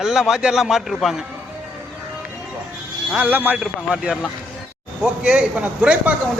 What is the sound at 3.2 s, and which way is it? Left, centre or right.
Speech, right.